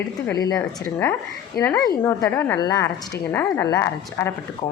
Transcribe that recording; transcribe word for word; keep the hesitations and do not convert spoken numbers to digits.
எடுத்து வெளியில் வச்சுருங்க. இல்லைன்னா இன்னொரு தடவை நல்லா அரைச்சிட்டிங்கன்னா நல்லா அரைச்சி அரைப்பட்டுக்கும்.